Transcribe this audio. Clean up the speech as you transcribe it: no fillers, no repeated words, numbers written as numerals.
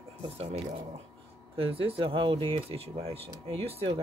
For some of y'all. Because this is a whole dead situation. And you still got